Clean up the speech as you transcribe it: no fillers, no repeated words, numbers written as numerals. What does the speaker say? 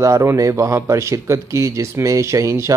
ने वहां पर शिरकत की, जिसमें शहीन शाह।